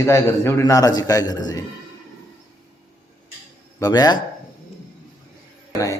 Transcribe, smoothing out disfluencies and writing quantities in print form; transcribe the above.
काय गरज, एवढी नाराजी काय गरज आहे बाब्या? नाही.